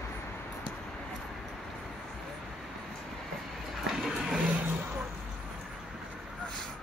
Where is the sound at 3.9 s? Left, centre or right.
Centre.